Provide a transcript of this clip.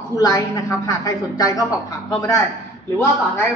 คูไลท์นะครับ หากใครสนใจก็สอบถามเข้ามาได้ หรือว่าฝาท้าย